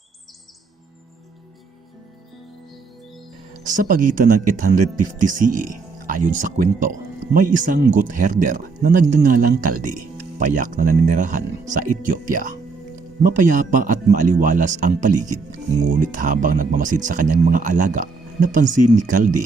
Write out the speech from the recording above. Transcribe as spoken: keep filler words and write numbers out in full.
Sa pagitan ng eight hundred fifty C E, ayon sa kwento, may isang goat herder na nagngangalang Kaldi, payak na naninirahan sa Ethiopia. Mapayapa at maaliwalas ang paligid, ngunit habang nagmamasid sa kanyang mga alaga, napansin ni Kaldi